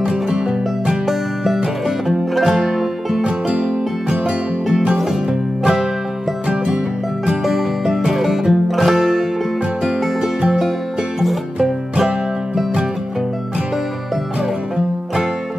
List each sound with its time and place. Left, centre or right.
0.0 s music: centre
1.0 s music: centre
3.5 s music: right
5.6 s music: centre
7.4 s music: centre
9.8 s music: centre